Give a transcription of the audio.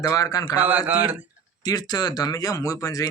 દ્વારકા ઘણા બધા તીર્થ ધામે જ્યાં હું પણ જઈને.